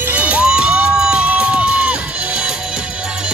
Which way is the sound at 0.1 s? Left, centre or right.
Right.